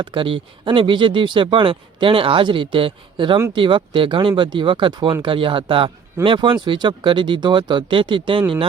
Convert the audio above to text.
કરી અને બીજે દિવસે પણ તેણે આ જ રીતે રમતી વખતે ઘણી બધી વખત ફોન કર્યા હતા. મેં phone switch off કરી દીધો હતો, તેથી તેની.